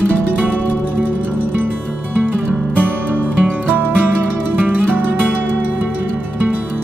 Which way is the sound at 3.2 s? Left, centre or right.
Right.